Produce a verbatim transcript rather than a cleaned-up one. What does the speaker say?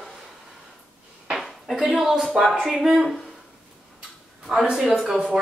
I could do a little spot treatment. Honestly, let's go for